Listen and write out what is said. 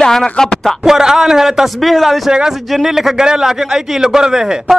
Hana qabta. War aan hele tasbiixdaadi sheegaas jinnilika galee, laakiin aykii la gordehe.